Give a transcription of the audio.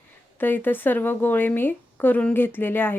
तर इथं सर्व गोळे मी करून घेतलेले आहेत.